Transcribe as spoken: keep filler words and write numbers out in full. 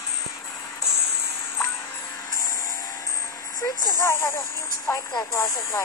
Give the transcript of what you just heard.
Fritz and I had a huge fight that wasn't my